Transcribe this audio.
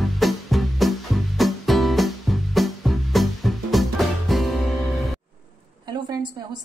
Hello friends, मैं हूँ।